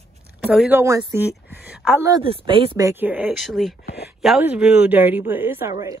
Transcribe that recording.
So here go one seat. I love the space back here, actually. You all, it's real dirty, but it's all right.